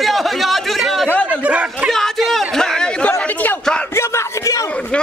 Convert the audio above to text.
यो हजुर यो हजुर। यो मालिक।